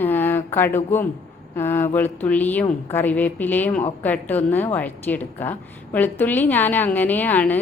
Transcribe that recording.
കടുകും വെളുത്തുള്ളിയും കറിവേപ്പിലയും ഒക്കെ ഇട്ടൊന്ന് വഴറ്റിയെടുക്കുക. വെളുത്തുള്ളി ഞാൻ അങ്ങനെയാണ്.